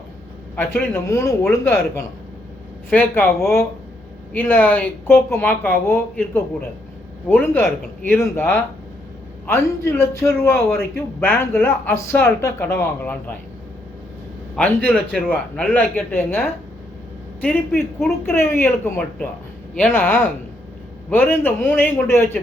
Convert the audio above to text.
Actually இந்த மூணு ஒழுங்காக இருக்கணும். ஃபேக்காவோ இல்லை கோக்கு மாக்காவோ இருக்கக்கூடாது, ஒழுங்காக இருக்கணும். இருந்தால் 5 லட்ச ரூபா வரைக்கும் பேங்கில் அசால்ட்டாக கடன் வாங்கலான்றாங்க. 5 லட்ச ரூபா நல்லா கேட்டுங்க, திருப்பி கொடுக்குறவங்களுக்கு மட்டும். ஏன்னா வெறும் இந்த மூணையும் கொண்டு வச்சு.